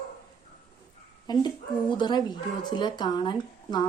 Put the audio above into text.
രണ്ട് കൂതറ വീഡിയോസിൽ കാണാൻ.